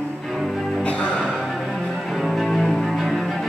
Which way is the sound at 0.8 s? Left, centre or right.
Left.